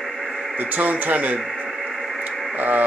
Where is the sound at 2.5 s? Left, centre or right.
Right.